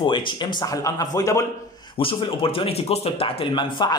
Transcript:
OH. امسح ال unavoidable وشوف ال opportunity cost بتاعت المنفعة.